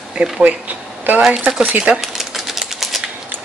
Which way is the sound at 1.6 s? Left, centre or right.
Right.